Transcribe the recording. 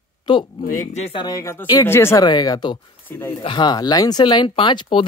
तो एक जैसा रहेगा तो एक जैसा रहेगा तो हाँ, लाइन से लाइन 5 पौधे।